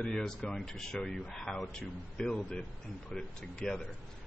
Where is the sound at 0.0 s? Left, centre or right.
Centre.